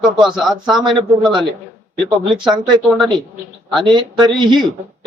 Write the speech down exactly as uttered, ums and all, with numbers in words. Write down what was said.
करतो असं. आज सहा महिने पूर्ण झाले, हे पब्लिक सांगतंय तोंडाने, आणि तरीही.